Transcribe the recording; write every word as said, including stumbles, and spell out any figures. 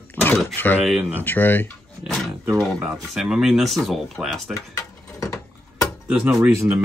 Well, the tray and the, the tray. Yeah, they're all about the same. I mean, this is all plastic. There's no reason to